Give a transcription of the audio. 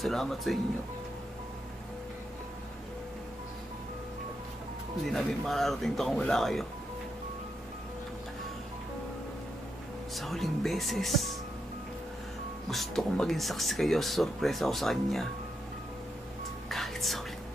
Salamat sa inyo. Hindi namin mararating to kung wala kayo. Sa huling beses, gusto kong maging saksi kayo sa sorpresa ko sa kanya. Kahit sa huling